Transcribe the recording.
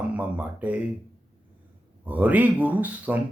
માટે હરિગુરુ સંત.